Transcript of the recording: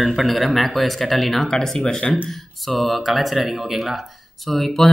Run பண்ணுகிறேன். macOS Catalina கடைசி version. So கலாச்சிடாதீங்க, ஓகேங்களா? ஸோ இப்போ.